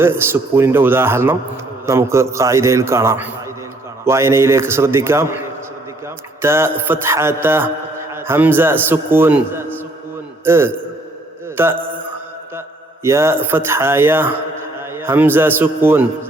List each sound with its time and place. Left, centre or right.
0.0 s a man's voice: centre